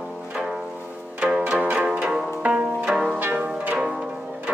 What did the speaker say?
(no speech)